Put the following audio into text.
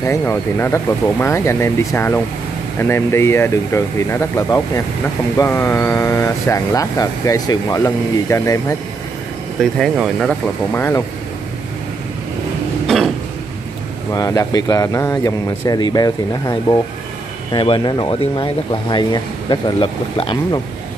Thế ngồi thì nó rất là thoải mái cho anh em đi xa luôn. Anh em đi đường trường thì nó rất là tốt nha, nó không có sàn lát gây sự mỏi lưng gì cho anh em hết. Tư thế ngồi nó rất là thoải mái luôn. Và đặc biệt là nó dòng xe Rebel thì nó hai bô, hai bên nó nổ tiếng máy rất là hay nha, rất là lực, rất là ấm luôn.